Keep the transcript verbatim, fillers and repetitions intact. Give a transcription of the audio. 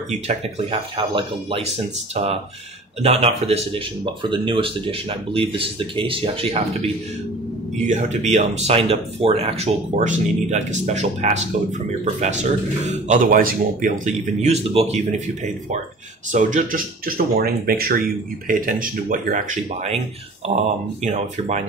You technically have to have like a license to, not, not for this edition, but for the newest edition, I believe this is the case. You actually have to be, you have to be um, signed up for an actual course, and you need like a special passcode from your professor. Otherwise, you won't be able to even use the book, even if you paid for it. So just, just, just a warning, make sure you, you pay attention to what you're actually buying. Um, you know, if you're buying